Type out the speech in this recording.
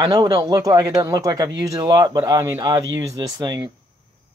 I know it doesn't look like I've used it a lot, but I mean, I've used this thing.